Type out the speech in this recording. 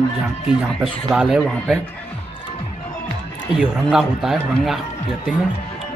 जहाँ पे ससुराल है वहाँ पे ये हुरंगा होता है, हुरंगा कहते हैं।